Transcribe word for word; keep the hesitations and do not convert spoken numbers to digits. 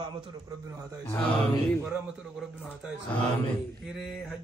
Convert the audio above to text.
Amatu dhaqu Rabbi nu haa taasisu. Amiin. Warra amatu dhaqu Rabbi nu haa taasisu. Amiin. Hiree.